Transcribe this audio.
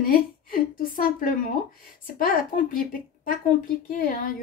Tout simplement. C'est pas compliqué, hein.